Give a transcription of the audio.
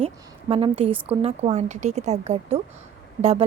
మనం తీసుకున్న క్వాంటిటీకి తగ్గట్టు డబల్.